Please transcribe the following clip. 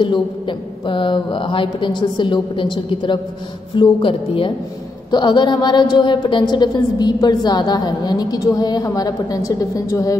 लो, high potential से low potential की तरफ फ्लो करती है। तो अगर हमारा जो है potential difference B पर ज़्यादा है, यानी कि जो है हमारा पोटेंशियल डिफरेंस जो है।